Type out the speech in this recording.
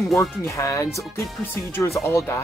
Working hands, good procedures, all that.